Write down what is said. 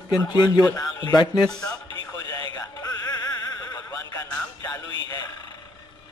Can change your brightness.